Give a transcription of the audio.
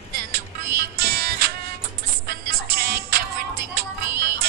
Than the weekend. I'ma spend this track, everything on me.